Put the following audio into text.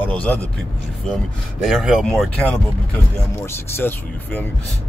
Those other people, you feel me? They are held more accountable because they are more successful, you feel me?